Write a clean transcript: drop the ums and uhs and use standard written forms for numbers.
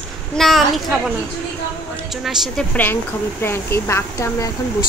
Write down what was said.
না, আমি খাবো না। অর্চনার সাথে প্র্যাঙ্ক হবে, প্র্যাঙ্ক। এই বাঘটা আমরা এখন বসে।